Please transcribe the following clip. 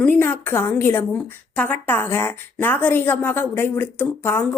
நுனிநாக்கு ஆங்கிலமும் பகட்டாக நாகரிகமாக உடை உடுத்தும் பாங்கும்.